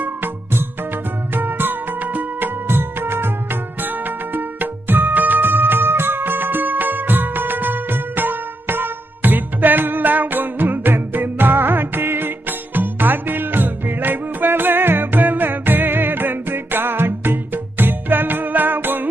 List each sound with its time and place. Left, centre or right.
0.0 s music: right
2.6 s music: right